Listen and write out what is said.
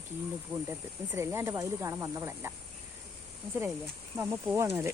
കീഴിൽ കൊണ്ടരുത്, മനസ്സിലായില്ലേ? ഞാൻ എന്റെ വയൽ കാണാൻ വന്നവളല്ല, മനസ്സിലായില്ലേ? നമ്മ പോവാന്നാൽ.